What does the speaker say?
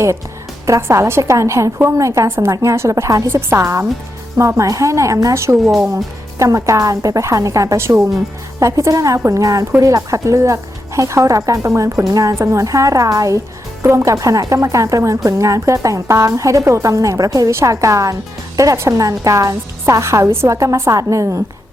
11 รักษาราชการแทนผู้อำนวยการสำนักงานชลประทานที่ 13 มอบหมายให้นายอำนาจชูวงศ์กรรมการเป็นประธานในการประชุม และพิจารณาผลงานผู้ได้รับคัดเลือก ให้เข้ารับการประเมินผลงานจำนวน 5 ราย ร่วมกับคณะกรรมการประเมินผลงานเพื่อแต่งตั้งให้ดำรงตำแหน่งประเภทวิชาการ ระดับชำนาญการ สาขาวิศวกรรมศาสตร์ 1